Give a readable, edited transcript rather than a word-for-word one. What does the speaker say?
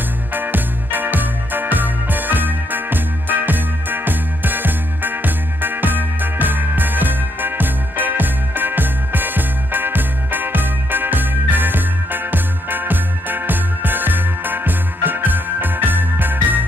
(no speech)